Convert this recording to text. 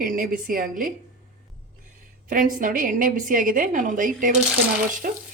ಎಣ್ಣೆ ಬಿಸಿ ಆಗಲಿ. ಫ್ರೆಂಡ್ಸ್ ನೋಡಿ, ಎಣ್ಣೆ ಬಿಸಿಯಾಗಿದೆ. ನಾನೊಂದು 5 ಟೇಬಲ್ ಸ್ಪೂನ್ ಆಗುವಷ್ಟು.